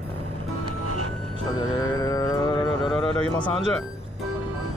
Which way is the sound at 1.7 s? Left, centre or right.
Centre.